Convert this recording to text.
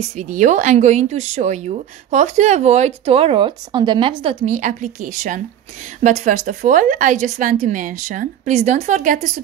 This video, I'm going to show you how to avoid toll roads on the Maps.me application. But first of all, I just want to mention, please don't forget to